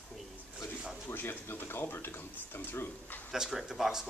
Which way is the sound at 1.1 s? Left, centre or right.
Left.